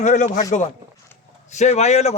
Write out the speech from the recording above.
হলো ভাগ্যবান, সেই ভাই হলো।